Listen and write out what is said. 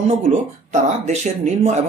পণ্যগুলো তারা দেশের নিম্ন এবং